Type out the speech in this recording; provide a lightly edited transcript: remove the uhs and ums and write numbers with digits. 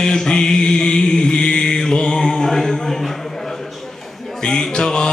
Bilo? Pitala.